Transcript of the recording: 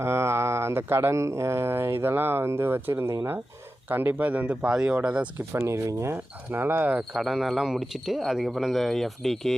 அந்த கடன் இதெல்லாம் வந்து வச்சுருந்தீங்கன்னா கண்டிப்பாக இது வந்து பாதியோடு தான் ஸ்கிப் பண்ணிடுவீங்க. அதனால் கடனெல்லாம் முடிச்சுட்டு அதுக்கப்புறம் இந்த எஃப்டிக்கு.